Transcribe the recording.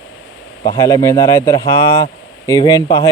पाहायला मिळणार आहे. तर हा इव्हेंट पाहायला.